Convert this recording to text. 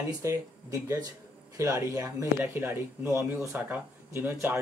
tennis के दिग्गज खिलाड़ी है, महिला खिलाड़ी नोआमी ओसाका, जिन्होंने 4